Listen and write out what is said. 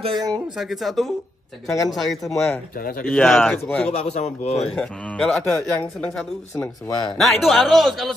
Ada yang sakit satu, jangan sakit semua. Jangan sakit. Iya. Semua. Cukup aku sama Boy. Kalau ada yang senang satu, senang semua. Nah, itu harus kalau.